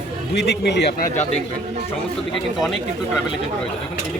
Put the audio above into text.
দুই দিক মিলিয়ে আপনারা যা দেখবেন সমস্ত দিকে কিন্তু অনেক কিন্তু ট্রাভেল এজেন্ট রয়েছে। দেখুন।